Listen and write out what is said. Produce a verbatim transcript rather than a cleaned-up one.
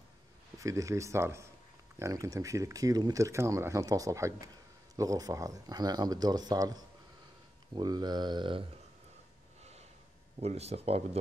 وفي دهليز ثالث، يعني يمكن تمشي لك كيلو متر كامل عشان توصل حق الغرفة هذه. إحنا الآن بالدور الثالث وال والاستقبال بالدور.